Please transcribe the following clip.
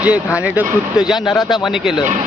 जे घाणेरडं कृत्य ज्या नराधमाने केलं.